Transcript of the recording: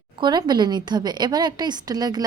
করে বেলে নিতে হবে। এবার একটা স্টিলের গ্লাস।